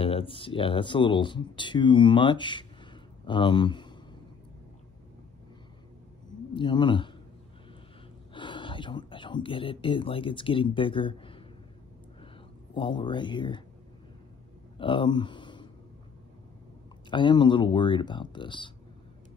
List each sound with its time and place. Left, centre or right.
0.0 s speech: centre
6.5 s speech: centre
8.3 s speech: centre
12.7 s speech: centre
14.8 s a sound: centre
17.1 s speech: centre